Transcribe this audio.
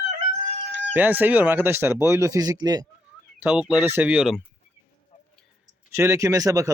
Ben seviyorum arkadaşlar. Boylu fizikli tavukları seviyorum. Şöyle kümese bakalım.